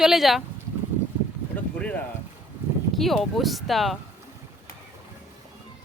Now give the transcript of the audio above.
চলে যা। ওটা ধরে রাখ। কি অবস্থা।